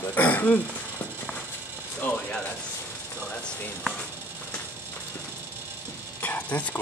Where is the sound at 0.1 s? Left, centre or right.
Left.